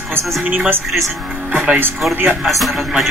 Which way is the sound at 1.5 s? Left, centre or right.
Right.